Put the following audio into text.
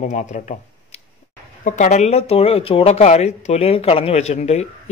മാത്രം കേട്ടോ. അപ്പോൾ കടലിലെ ചൂടൊക്കെ ആറി തൊലിയൊക്കെ കളഞ്ഞു വെച്ചിട്ടുണ്ട്.